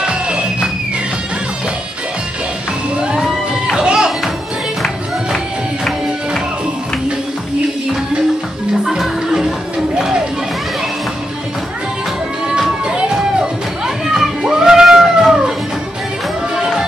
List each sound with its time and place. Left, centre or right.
0.0 s music: right
3.7 s music: centre
8.9 s music: centre
12.4 s a sound: centre
12.8 s music: centre